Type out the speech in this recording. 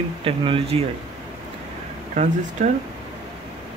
Technology I. Transistor.